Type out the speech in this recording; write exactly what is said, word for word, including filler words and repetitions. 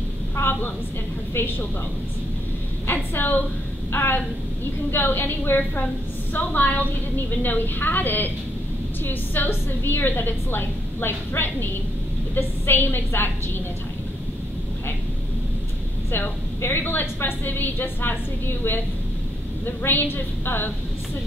Problems in her facial bones. And so um, you can go anywhere from so mild he didn't even know he had it to so severe that it's life, life-threatening with the same exact genotype. Okay? So variable expressivity just has to do with the range of, of